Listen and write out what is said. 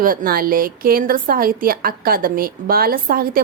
24 കേന്ദ്ര സാഹിത്യ അക്കാദമി ബാലസാഹിത്യ.